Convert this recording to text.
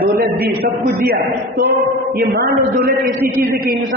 दौलत दी, सब कुछ दिया। तो ये माल और दौलत ऐसी चीज़ है कि इंसान।